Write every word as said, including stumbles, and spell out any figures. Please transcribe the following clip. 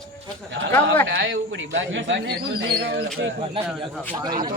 આપણે આ ઉપડી બાજી બાજી.